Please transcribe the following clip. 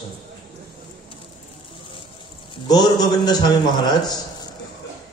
Gour Govinda Swami Maharaj.